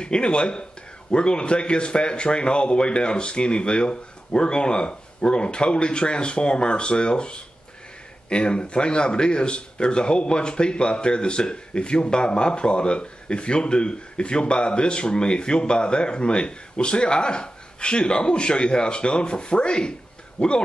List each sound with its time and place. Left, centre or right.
0.0 s speech: left